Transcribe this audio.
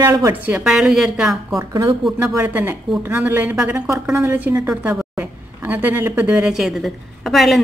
ഒരാൾ പഠിച്ച്, അപ്പോൾ അയാൾ വിചാരിക്കുക കുറക്കണത് കൂട്ടണ പോലെ തന്നെ കൂട്ടണം എന്നുള്ളതിന് പകരം കുറക്കണം എന്നുള്ള ചിഹ്നം ഇട്ട് കൊടുത്താൽ പോരെ, അങ്ങനെ തന്നെയല്ലേ ഇപ്പോൾ ഇതുവരെ ചെയ്തത്. അപ്പോൾ അയാൾ